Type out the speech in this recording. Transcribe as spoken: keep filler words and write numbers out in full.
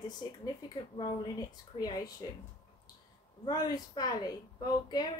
A significant role in its creation. Rose Valley, Bulgarian.